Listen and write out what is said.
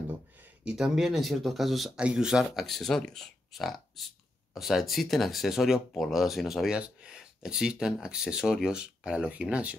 Y también en ciertos casos hay que usar accesorios. O sea, existen accesorios, por lo menos si no sabías, existen accesorios para los gimnasios.